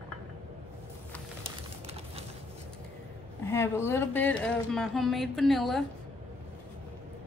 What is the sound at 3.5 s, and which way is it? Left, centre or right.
A woman's voice, centre.